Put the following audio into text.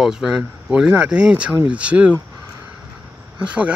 Man. Well, they ain't telling me to chill. Fuck.